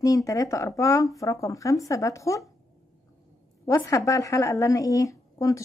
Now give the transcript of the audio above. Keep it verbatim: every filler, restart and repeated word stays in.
اتنين تلاتة أربعة، في رقم خمسة بدخل واسحب بقى الحلقة اللي أنا إيه كنت.